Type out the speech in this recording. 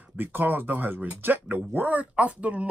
Because thou hast rejected the word of the